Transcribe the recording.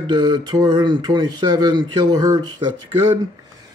To 227 kilohertz, that's good.